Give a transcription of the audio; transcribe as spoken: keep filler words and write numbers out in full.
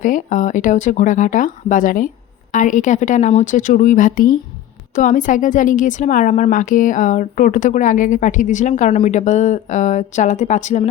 এটা হচ্ছে ঘোড়াঘাটা বাজারে, আর এই ক্যাফেটার নাম হচ্ছে চড়ুই ভাতি। তো আমি সাইকেল চালিয়ে গিয়েছিলাম, আর আমার মাকে টোটোতে করে আগে আগে পাঠিয়ে দিয়েছিলাম, কারণ আমি ডাবল চালাতে পারছিলাম না।